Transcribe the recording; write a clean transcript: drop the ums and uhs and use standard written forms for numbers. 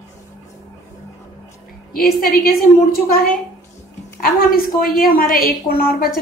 ये इस तरीके से मुड़ चुका है। अब हम इसको, ये हमारा एक कोना और बच